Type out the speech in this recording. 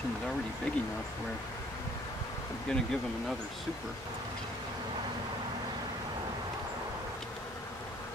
It's already big enough where I'm going to give him another super.